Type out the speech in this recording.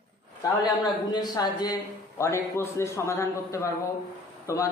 তাহলে আমরা গুণের সাহায্যে অনেক প্রশ্নের সমাধান করতে পারবো। তোমার।